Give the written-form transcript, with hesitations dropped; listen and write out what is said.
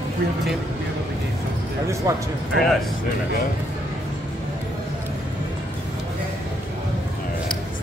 We have team. We have other games over there. I just want two. Very nice. There you go. All right.